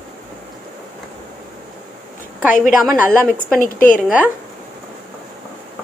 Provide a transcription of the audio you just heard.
கைவிடாமல் நல்லா மிக்ஸ் பண்ணிக்கிட்டே இருங்க.